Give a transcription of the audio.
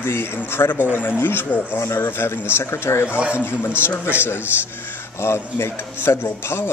The incredible and unusual honor of having the Secretary of Health and Human Services make federal policy.